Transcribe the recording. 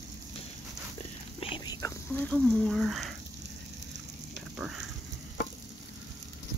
Maybe a little more pepper.